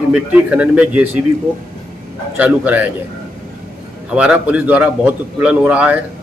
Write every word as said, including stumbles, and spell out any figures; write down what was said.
मिट्टी खनन में जे सी बी को चालू कराया जाए। हमारा पुलिस द्वारा बहुत उत्पीड़न हो रहा है।